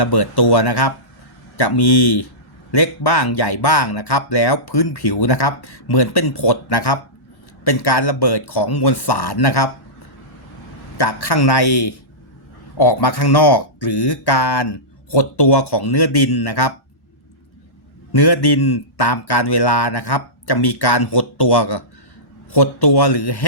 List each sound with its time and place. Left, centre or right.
0.0 s speech: left
10.9 s speech: left
18.1 s speech: left